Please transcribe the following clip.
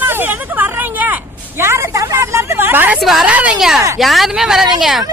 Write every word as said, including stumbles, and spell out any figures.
எதுக்கு வர்றீங்க? யாரு தமிழ்நாட்டுல இருந்து வர வாரணாசி வராதீங்க, யாருமே வராதீங்க.